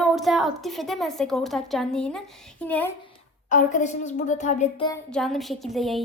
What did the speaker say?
Ortağı aktif edemezsek ortak canlı yayını, yine arkadaşımız burada tablette canlı bir şekilde yayın.